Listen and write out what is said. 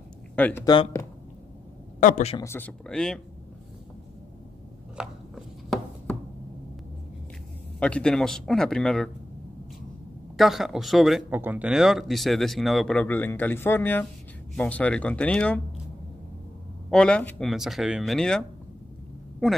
Ahí está. Apoyemos eso por ahí. Aquí tenemos una primera caja o sobre o contenedor. Dice designado por Apple en California. Vamos a ver el contenido. Hola, un mensaje de bienvenida. Una